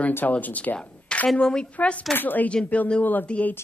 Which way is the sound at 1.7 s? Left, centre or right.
Left.